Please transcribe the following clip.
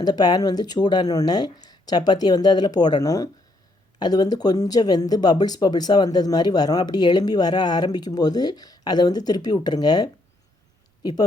அந்த பேன் வந்து சூடானோடனே சப்பாத்தியை வந்து அதில் போடணும். அது வந்து கொஞ்சம் வெந்து பபுள்ஸ் பபுள்ஸாக வந்தது மாதிரி வரும். அப்படி எலும்பி வர ஆரம்பிக்கும் போது அதை வந்து திருப்பி விட்ருங்க. இப்போ.